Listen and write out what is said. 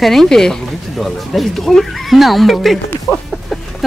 Quero nem ver. Pagou 20 dólares. 10 dólares? Não, amor.